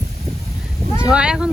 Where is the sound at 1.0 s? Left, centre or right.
Centre.